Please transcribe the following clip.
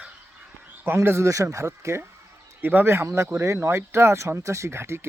Congratulation ভারতকে, এভাবে হামলা করে 9টা সন্ত্রাসী ঘাঁটিকে।